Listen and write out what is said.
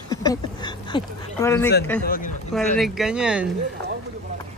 Marinig ka niyan.